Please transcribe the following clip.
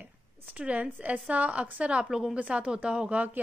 students, ऐसा अक्सर आप लोगों के साथ होता होगा कि